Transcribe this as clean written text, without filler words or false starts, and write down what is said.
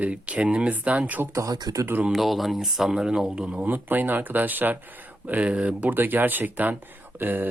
Kendimizden çok daha kötü durumda olan insanların olduğunu unutmayın arkadaşlar. Burada gerçekten.